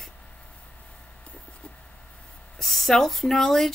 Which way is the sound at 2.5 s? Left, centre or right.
Centre.